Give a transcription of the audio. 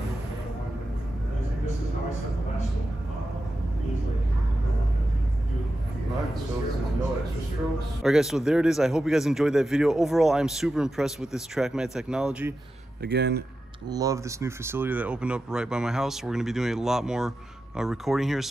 All right, so this is no extra strokes. All right, guys, so there it is. I hope you guys enjoyed that video. Overall, I'm super impressed with this TrackMat technology. Again, love this new facility that opened up right by my house. We're gonna be doing a lot more recording here.